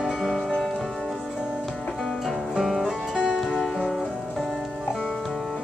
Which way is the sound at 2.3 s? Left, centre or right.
Centre.